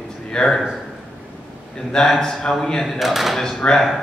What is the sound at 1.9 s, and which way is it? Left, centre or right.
Speech, centre.